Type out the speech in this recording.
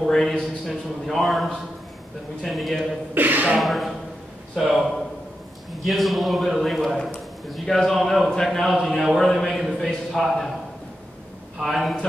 Radius extension with the arms that we tend to get with the choppers. So it gives them a little bit of leeway. Because you guys all know with technology now, where are they making the faces hot now? High in the